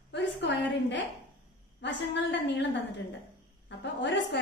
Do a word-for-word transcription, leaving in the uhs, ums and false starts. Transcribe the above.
ഒരു സ്ക്വയറിന്റെ വശങ്ങളുടെ നീളം തന്നിട്ടുണ്ട്. അപ്പൊ ഓരോ സ്ക്വയർ.